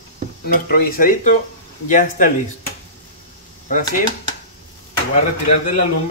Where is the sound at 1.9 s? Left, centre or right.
Left.